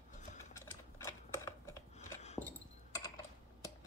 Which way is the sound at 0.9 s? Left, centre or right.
Centre.